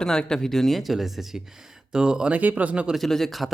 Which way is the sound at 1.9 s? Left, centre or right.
Centre.